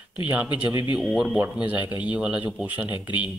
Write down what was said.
तो यहाँ पे जब भी ओवरबॉट में जाएगा, ये वाला जो पोर्शन है ग्रीन,